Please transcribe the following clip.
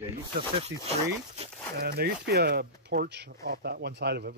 To 53, and there used to be a porch off that one side of it.